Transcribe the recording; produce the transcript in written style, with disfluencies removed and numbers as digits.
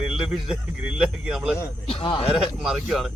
ഗ്രില്ലാക്കി നമ്മള് നേരെ മറിക്കുവാണ്.